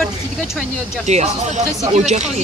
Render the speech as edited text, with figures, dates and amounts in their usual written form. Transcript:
იდგა ჩვენი ოჯახი და ზუსტად დღეს იგივე. ოჯახი.